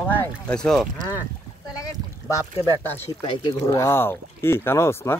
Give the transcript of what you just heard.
ভাই। পাইছো? হ্যাঁ। বাপকে বেটা সিপাইকে ঘোড়া। ওয়াও, কি কানস না?